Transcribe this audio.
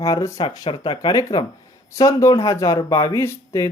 भारत साक्षरता कार्यक्रम सन 2022 ते.